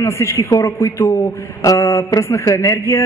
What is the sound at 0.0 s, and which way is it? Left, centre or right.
Speech, left.